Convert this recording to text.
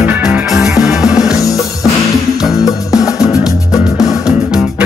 (no speech)